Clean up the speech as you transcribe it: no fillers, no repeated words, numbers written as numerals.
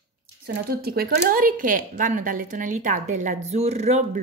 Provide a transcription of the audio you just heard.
Sono tutti quei colori che vanno dalle tonalità dell'azzurro, blu.